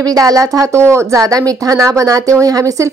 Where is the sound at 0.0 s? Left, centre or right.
Right.